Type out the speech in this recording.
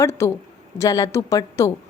आवडतो, ज्याला तू पटतो.